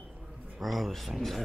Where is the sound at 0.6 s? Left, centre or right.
Centre.